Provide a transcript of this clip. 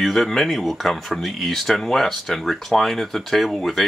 You that many will come from the east and west and recline at the table with